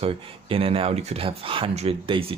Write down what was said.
So in and out you could have 100 daisy